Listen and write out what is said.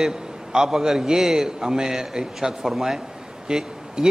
आप अगर ये हमें इरशाद फरमाएं कि ये।